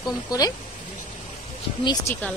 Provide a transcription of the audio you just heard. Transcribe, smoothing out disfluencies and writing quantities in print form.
কম করে মিষ্টি কালার।